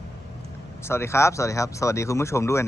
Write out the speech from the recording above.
สวัสดีครับ สวัสดีครับ สวัสดีคุณผู้ชมด้วย